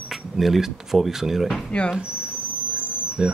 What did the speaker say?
Nearly 4 weeks only, right? Yeah. Yeah.